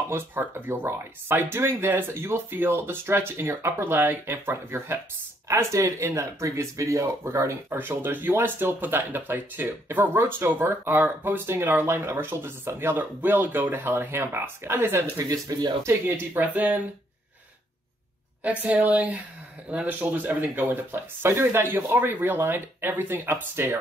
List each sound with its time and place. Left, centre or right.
0.1 s speech: right
5.5 s speech: right
7.7 s speech: right
15.2 s speech: right
15.9 s speech: right
18.4 s speech: right